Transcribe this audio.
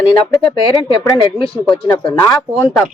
నేను అప్పటికే పేరెంట్ ఎప్పుడైనా అడ్మిషన్కి వచ్చినప్పుడు నా ఫోన్ తప్ప.